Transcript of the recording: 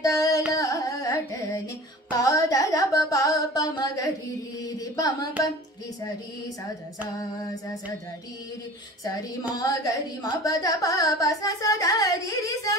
ಆಟನೆ ಪಾದ ದ ಪ ಪ ಪ ಮ ಗ ರಿ ರಿ ರಿ ಪ ಮ ಪ ರಿ ಸ ರಿ ಸ ದ ಸ ಸ ಸ ದ ರಿ ರಿ ಸ ರಿ ಮ ಗ ರಿ ಮ ಪ ದ ಪ ಪ ಸ ಸ ದ ರಿ ರಿ ಸ.